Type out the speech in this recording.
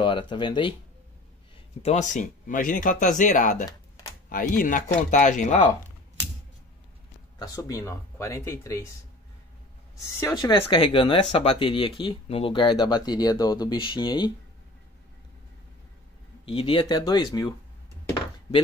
Hora, tá vendo aí? Então assim, imagine que ela tá zerada. Aí na contagem lá, ó, tá subindo, ó, 43. Se eu tivesse carregando essa bateria aqui, no lugar da bateria do bichinho aí, iria até 2000.